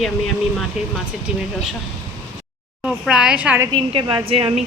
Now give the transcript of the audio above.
আমি মাছের ডিমের রসা। তো প্রায় 3:30 বাজে, আমি।